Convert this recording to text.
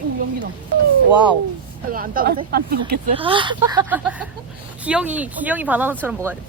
오, 연기 나. 와우. 이거 안 따도 돼? 안 뜨겁겠어요? 기영이 바나나처럼 먹어야 돼.